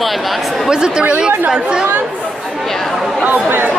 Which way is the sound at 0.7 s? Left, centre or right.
Centre.